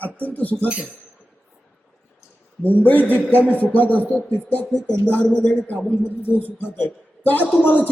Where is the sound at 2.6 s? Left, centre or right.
Left.